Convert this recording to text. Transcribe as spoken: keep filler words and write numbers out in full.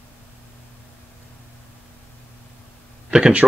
The control